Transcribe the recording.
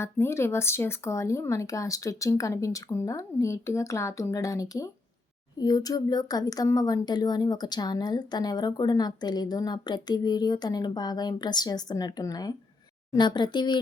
క్లాత్ని రివర్స్ చేసుకోవాలి, మనకి ఆ స్టిచ్చింగ్ కనిపించకుండా నీట్గా క్లాత్ ఉండడానికి. యూట్యూబ్లో కవితమ్మ వంటలు అని ఒక ఛానల్, తను ఎవరో కూడా నాకు తెలీదు. నా ప్రతి వీడియో తనని బాగా ఇంప్రెస్ చేస్తున్నట్టున్నాయి. నా ప్రతి